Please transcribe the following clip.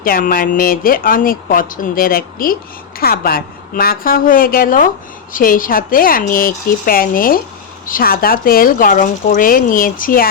এটা আমার মেয়েদের অনেক পছন্দের একটি খাবার। মাখা হয়ে গেল। সেই সাথে আমি একটি প্যানে সাদা তেল গরম করে নিয়েছি।